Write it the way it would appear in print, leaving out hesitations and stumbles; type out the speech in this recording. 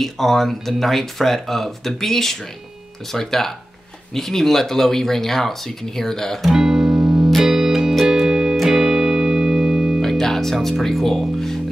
On the 9th fret of the B string, just like that. And you can even let the low E ring out so you can hear the, like that. Sounds pretty cool. And